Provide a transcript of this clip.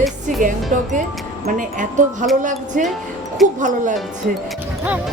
এসছি গ্যাংটকে, মানে এত ভালো লাগছে, খুব ভালো লাগছে।